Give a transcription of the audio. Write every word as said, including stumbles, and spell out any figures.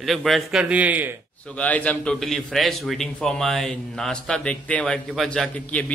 Brush कर दिए ये। So guys, I am totally fresh, waiting for my नाश्ता। देखते हैं वाइफ के पास जाके कि अभी।